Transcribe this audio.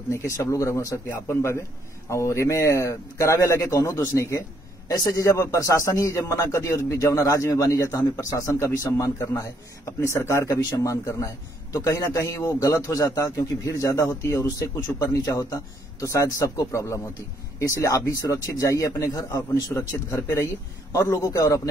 नहीं के सब लोग रउआ सबके आपन बाबे और एमे करावे लगे कोनो दोष नहीं के। ऐसे जी जब प्रशासन ही जब मना कर दिया और जवना राज्य में बानी जाता, हमें प्रशासन का भी सम्मान करना है, अपनी सरकार का भी सम्मान करना है, तो कहीं ना कहीं वो गलत हो जाता, क्योंकि भीड़ ज्यादा होती है और उससे कुछ ऊपर नीचा होता तो शायद सबको प्रॉब्लम होती। इसलिए आप भी सुरक्षित जाइए अपने घर और अपने सुरक्षित घर पे रहिए और लोगों के और अपने।